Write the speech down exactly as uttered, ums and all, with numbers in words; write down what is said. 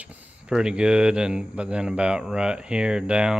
Pretty good, and but then about right here down.